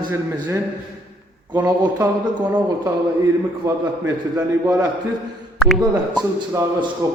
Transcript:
Mənzilimizin qonaq otağıdır. Qonaq otağı da 20 kvadrat metrdən ibarətdir. Burada da çıl çırağı skop.